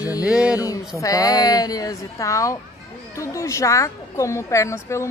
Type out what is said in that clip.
Janeiro, São férias e tal. Tudo já como Pernas pelo